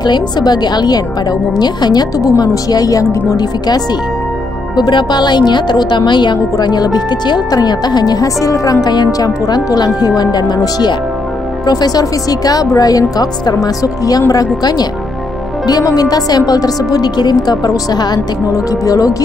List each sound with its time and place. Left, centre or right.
0.0 s speech: left
3.3 s speech: left
6.5 s speech: left
8.8 s speech: left
18.5 s speech: left